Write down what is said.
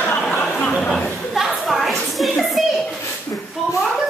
That's fine. Just take a seat. We'll walk.